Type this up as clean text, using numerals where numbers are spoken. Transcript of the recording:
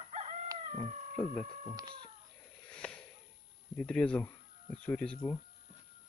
О, розбито повністю. Відрізав оцю різьбу.